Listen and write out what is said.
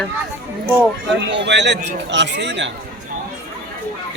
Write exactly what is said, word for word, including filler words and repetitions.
মোবাইলে আসেই না।